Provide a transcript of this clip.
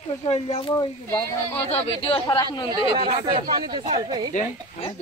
ও তো ভিডিও সারাখ নুন দেখে।